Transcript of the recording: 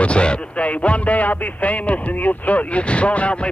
What's that? To say, one day I'll be famous and you've thrown out my